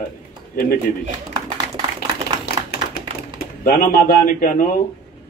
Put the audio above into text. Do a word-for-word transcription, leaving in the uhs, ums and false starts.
ఎన్నిక ఇది. ధనమదానికను.